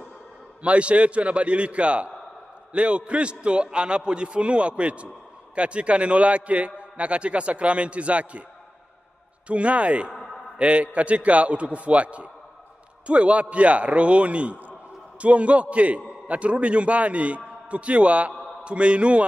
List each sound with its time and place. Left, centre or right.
0.6 s a man's voice: right
9.5 s a man's voice: right